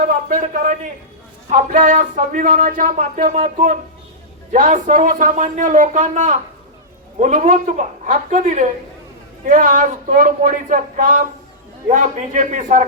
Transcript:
आंबेडकरांनी आपल्या या संविधानाच्या माध्यमातून ज्या सर्वसामान्य लोकांना मूलभूत हक्क दिले, ते आज तोडमोडीचं काम या बीजेपी सरकार.